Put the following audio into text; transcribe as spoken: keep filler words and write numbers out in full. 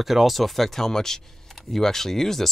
It could also affect how much you actually use this.